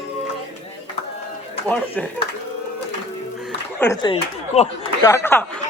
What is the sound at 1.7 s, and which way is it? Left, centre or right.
Mantra, centre.